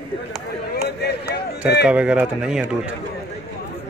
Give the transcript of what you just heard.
चरका वगैरह तो नहीं है दूध।